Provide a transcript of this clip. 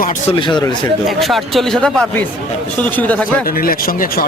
48,000 হলে ছেড়ে দেবো। 148,000 পার পিস, সুযোগ সুবিধা থাকবে। ছয়টা নিলে একসঙ্গে 100।